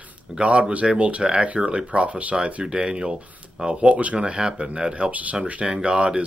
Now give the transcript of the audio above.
God was able to accurately prophesy through Daniel what was going to happen. That helps us understand God is